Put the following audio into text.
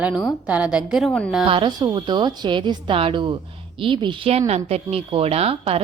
తన దగ్గర ఉన్న పరశువుతో ఛేదిస్తాడు. ఈ విషయాన్నంతటినీ కూడా.